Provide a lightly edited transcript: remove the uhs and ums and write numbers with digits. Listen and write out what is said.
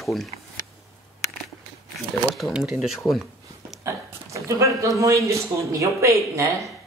Schoen. De wortel moet in de schoen. De wortel moet in de schoen, niet opeten, hè.